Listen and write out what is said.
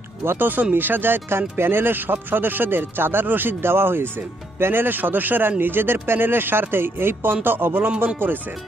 অথচ মিশা জায়েদ খান প্যানেলের সব সদস্যদের চাঁদার রসিদ দেওয়া হয়েছে। প্যানেলের সদস্যরা নিজেদের প্যানেলের স্বার্থে এই পন্থা অবলম্বন করেছে।